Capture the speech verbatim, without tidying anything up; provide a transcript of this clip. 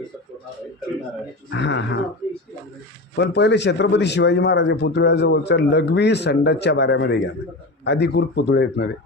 हां हां पण पहिले छत्रपती शिवाजी महाराज पुतळ्याजवळच्या लघवी संडासच्या बाऱ्यामध्ये घ्या, अधिकृत पुतळे आहेत ना ते.